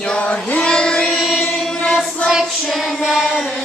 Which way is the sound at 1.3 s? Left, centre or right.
Centre.